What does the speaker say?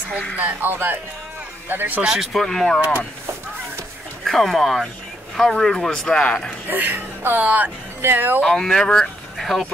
Holding that all that other stuff. So she's putting more on. Come on. How rude was that? No. I'll never help.